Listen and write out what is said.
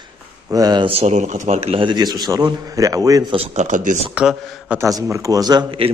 Ṣṣalun qa tbarek Llah, hada d-yas uṣalun, reɛwin, tazeqqa qa di tzeqqa, ad tarzem rkwaza.